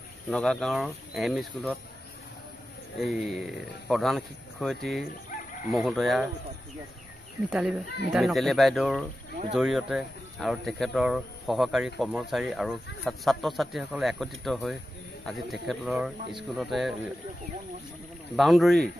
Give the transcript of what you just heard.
নগাঁৱৰ ME স্কুলত এই প্ৰধান শিক্ষয়িত্ৰী মহোদয়া মিতালী বাইদেউৰ জৰিয়তে আৰু তেখেতৰ সহকাৰী কৰ্মচাৰী আৰু ছাত্ৰ ছাত্ৰীসকলে একত্ৰিত হৈ আজি তেখেতৰ স্কুলতে বাউণ্ডৰী।